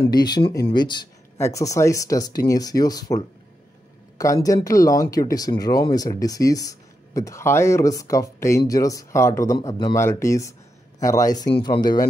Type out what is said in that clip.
Condition in which exercise testing is useful. Congenital long QT syndrome is a disease with high risk of dangerous heart rhythm abnormalities arising from the